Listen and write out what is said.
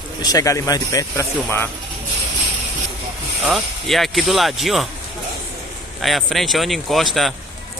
Deixa eu chegar ali mais de perto pra filmar. Ó, e aqui do ladinho, ó. Aí à frente, onde encosta.